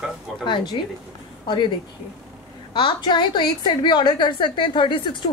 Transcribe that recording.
हाँ जी, और ये देखिए, आप चाहें तो एक सेट भी ऑर्डर कर सकते हैं। 36 टू।